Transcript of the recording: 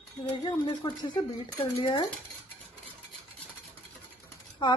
देखिए हमने इसको अच्छे से बीट कर लिया है। आप।